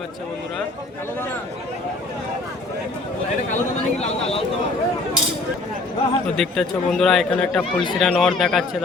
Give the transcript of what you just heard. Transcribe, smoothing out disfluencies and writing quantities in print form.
পাচ্ছ বন্ধুরা। তো দেখতে পাচ্ছ বন্ধুরা, এখানে একটা ফুলশিরা নর দেখাচ্ছে।